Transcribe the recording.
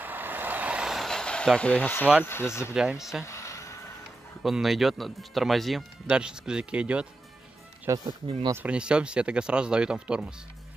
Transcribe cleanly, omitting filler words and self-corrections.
Так, это асфальт, зацепляемся. Он идет, тормозим. Дальше скользяки идет. Сейчас так мимо нас пронесемся, я тогда сразу даю там в тормоз.